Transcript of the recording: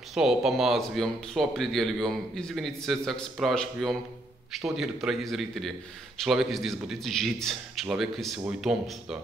Все помазываем, все определиваем, извините, так спрашиваем. Что делать, дорогие зрители? Человек здесь будет жить, человек свой дом сюда.